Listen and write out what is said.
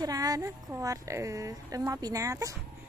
ច្រើនណាគាត់ដឹងមកពីណាទេ។